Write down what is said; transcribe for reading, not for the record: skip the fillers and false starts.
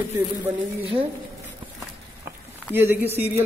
Table बनी हुई है, ये देखिए सीरियल।